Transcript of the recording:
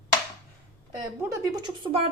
Burada 1,5 su bardağı.